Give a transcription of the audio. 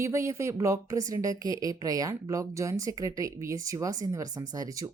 DYFI block president K A. Prayan, block joint secretary VS. Shivas എന്നിവർ സംസാരിച്ചു.